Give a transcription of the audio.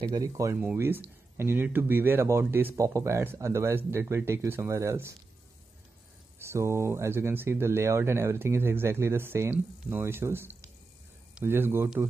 Category called movies, and you need to beware about these pop-up ads, otherwise that will take you somewhere else. So as you can see, the layout and everything is exactly the same, no issues. We'll just go to